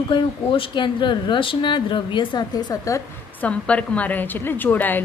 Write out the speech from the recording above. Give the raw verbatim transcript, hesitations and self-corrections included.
કયું? કોષ કેન્દ્ર રસના દ્રવ્ય સાથે સતત સંપર્કમાં રહે છે, એટલે જોડાયેલું.